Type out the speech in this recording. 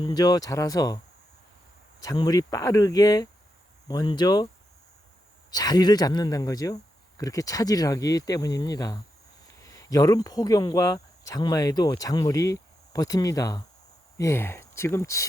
먼저 자라서 작물이 빠르게 먼저 자리를 잡는다는 거죠. 그렇게 차지를 하기 때문입니다. 여름 폭염과 장마에도 작물이 버팁니다. 예, 지금.